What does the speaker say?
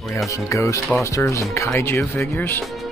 We have some Ghostbusters and Kaiju figures.